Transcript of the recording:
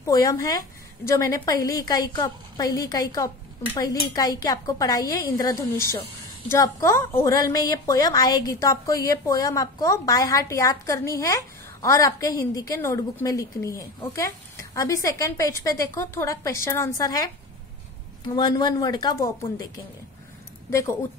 Poem है जो मैंने पहली इकाई की आपको पढ़ाई है, इंद्रधनुष, जो आपको ओरल में ये पोयम आएगी, तो आपको ये पोयम आपको बाय हार्ट याद करनी है और आपके हिंदी के नोटबुक में लिखनी है। ओके, अभी सेकंड पेज पे देखो, थोड़ा क्वेश्चन आंसर है, 1 1 वर्ड का, वो अपन देखेंगे। देखो।